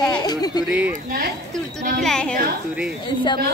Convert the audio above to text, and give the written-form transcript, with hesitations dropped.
तुरतुरे। तुरतुरे भी लाए हैं। तुरतुरे। सब।